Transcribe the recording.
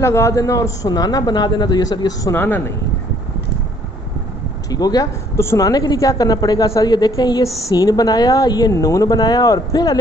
लगा देना और सुनाना बना देना, तो ये सर ये सुनाना नहीं है। ठीक हो गया। तो सुनाने के लिए क्या करना पड़ेगा सर, ये देखें, ये सीन बनाया, ये नून बनाया और फिर।